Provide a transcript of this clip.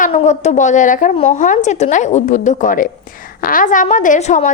আনুগত্য বজায় রাখার মহান চেতনায় উদ্বুদ্ধ করে। আজ আমাদের সমাজ।